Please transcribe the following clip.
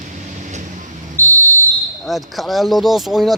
Evet, Karel Lodos oyuna.